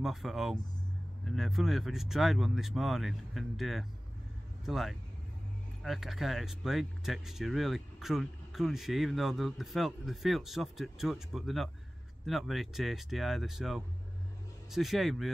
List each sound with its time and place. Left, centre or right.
0.0 s speech: centre